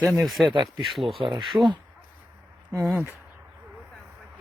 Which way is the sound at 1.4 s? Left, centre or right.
Centre.